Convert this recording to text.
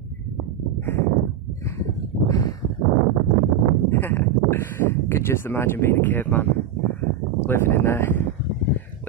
Could just imagine being a caveman, living in there.